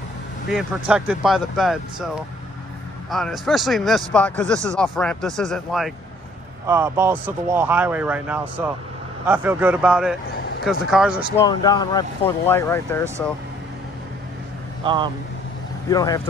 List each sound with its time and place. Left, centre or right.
0.5 s speech: centre
3.1 s speech: centre
6.7 s speech: centre
11.3 s speech: centre
15.9 s speech: centre